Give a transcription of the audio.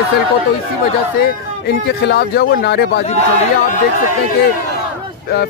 को, तो इसी वजह से इनके खिलाफ जो है वो नारेबाजी भी चल रही है। आप देख सकते हैं कि।